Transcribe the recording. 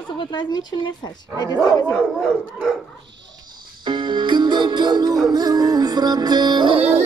Să vă transmit și un mesaj. Haideți să auzim. Când ai pe lume un frate.